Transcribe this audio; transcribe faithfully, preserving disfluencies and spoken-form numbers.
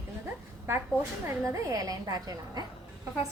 Back portion വരുന്നത് A line pattern ആണ്. അപ്പോൾ ഫസ്റ്റ്.